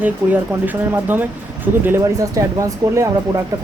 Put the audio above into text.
Courier কন্ডিশনের মাধ্যমে। শুধু ডেলিভারি চার্জটা অ্যাডভান্স করলে আমরা প্রোডাক্টটা।